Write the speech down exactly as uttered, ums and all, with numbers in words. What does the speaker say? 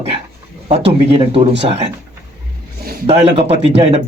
At humingi ng tulong sa akin. Dahil ang kapatid niya ay